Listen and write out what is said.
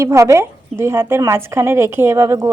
এভাবে দুই হাতের মাঝখানে রেখে এভাবে।